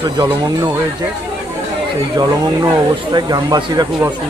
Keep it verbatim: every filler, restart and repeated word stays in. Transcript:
জলমগ্ন হয়েছে। সেই জলমগ্ন অবস্থায় গ্রামবাসীরা খুব অসুবিধা।